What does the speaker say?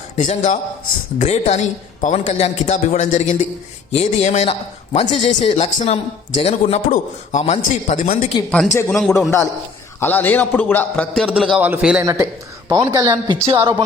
నిజంగా గ్రేట్ అని పవన్ కళ్యాణ్ కితాబ్ ఇవ్వడం జరిగింది. ఏది ఏమైనా మంచి చేసే లక్షణం జగన్కు ఉన్నప్పుడు ఆ మంచి 10 మందికి పంచే గుణం కూడా ఉండాలి. అలా లేనప్పుడు కూడా ప్రత్యర్థులుగా వాళ్ళు ఫెయిల్ అయినట్టే. పవన్ కళ్యాణ్ పిచ్చి ఆరోపణ.